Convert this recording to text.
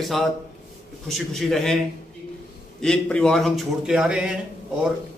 साथ खुशी खुशी रहें। एक परिवार हम छोड़ के आ रहे हैं और।